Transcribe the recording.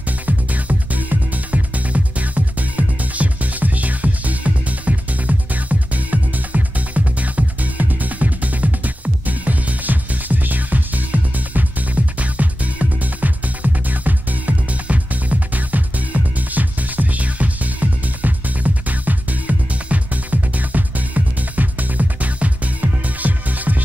(no speech)